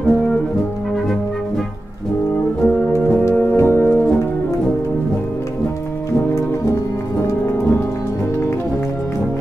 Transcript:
(no speech)